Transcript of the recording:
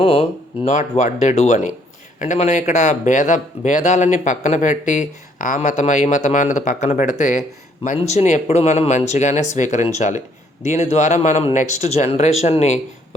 Not what they do అని. అంటే మనం ఇక్కడ భేదాలన్నీ పక్కన పెట్టి, ఆ మతమా ఈ మతమా అన్నది పక్కన పెడితే, మంచిని ఎప్పుడు మనం మంచిగానే స్వీకరించాలి. దీని ద్వారా మనం నెక్స్ట్ జనరేషన్ని.